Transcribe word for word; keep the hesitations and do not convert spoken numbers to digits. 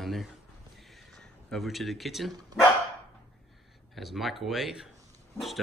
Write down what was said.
There. Over to the kitchen. Has a microwave.